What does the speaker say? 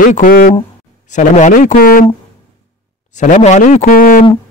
عليكم، السلام عليكم، السلام عليكم.